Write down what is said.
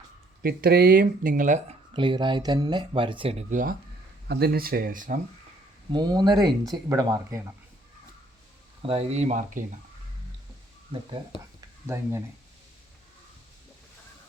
അപ്പം ഇത്രയും നിങ്ങൾ ക്ലിയറായി തന്നെ വരച്ചെടുക്കുക. അതിന് ശേഷം 3.5 ഇഞ്ച് ഇവിടെ മാർക്ക് ചെയ്യണം. അതായത് ഈ മാർക്ക് ചെയ്യുന്ന. എന്നിട്ട് ഇതാ ഇങ്ങനെ.